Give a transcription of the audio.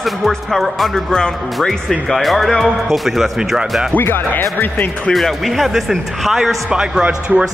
Horsepower underground racing Gallardo. Hopefully he lets me drive that. We got everything cleared out. We have this entire spy garage to ourselves.